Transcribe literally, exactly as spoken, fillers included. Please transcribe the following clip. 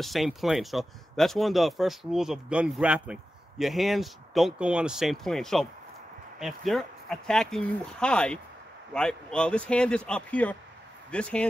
Same plane. So that's one of the first rules of gun grappling. Your hands don't go on the same plane. So if they're attacking you high, right? Well, this hand is up here, this hand